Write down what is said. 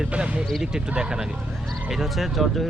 এরপরে আপনি এই দিকটা একটু দেখান আগে। এটা হচ্ছে চরজহির।